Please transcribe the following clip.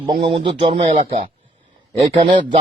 বঙ্গবন্ধুর জন্ম এলাকা, এখানে।